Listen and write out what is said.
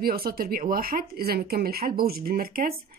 وصاد تربيع واحد. إذا بنكمل حل، بوجد المركز.